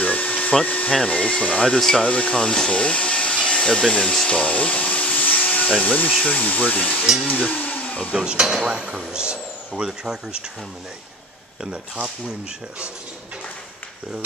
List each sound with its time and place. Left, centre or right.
0.0 s a sound: left
1.0 s speech: left
1.6 s speech: centre
4.3 s vacuum cleaner: left
5.8 s speech: left
8.1 s speech: centre